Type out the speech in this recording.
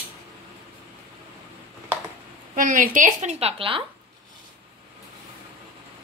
இப்போ நம்ம டேஸ்ட் பண்ணி பார்க்கலாம்.